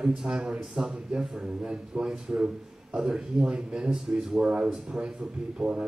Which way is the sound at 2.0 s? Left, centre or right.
Centre.